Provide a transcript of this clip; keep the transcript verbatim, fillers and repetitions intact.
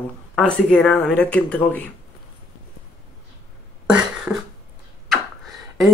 Así que nada, mirad quién tengo aquí.